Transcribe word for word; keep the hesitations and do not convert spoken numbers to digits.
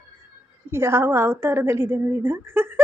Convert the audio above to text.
ಯಾವ ಅವತಾರದಲ್ಲಿದೆ ನೋಡಿ ಇದು.